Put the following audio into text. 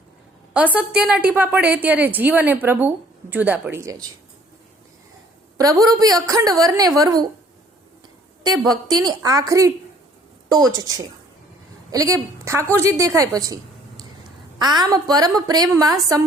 અસત્યના ટીપા પડે ત્યારે જીવ અને પ્રભુ જુદા પડી જાય છે. પ્રભુરૂપી અખંડ વરને વરવું તે ભક્તિની આખરી ટોચ છે, એટલે કે ઠાકોરજી જ દેખાય પછી. આમ પરમ પ્રેમમાં.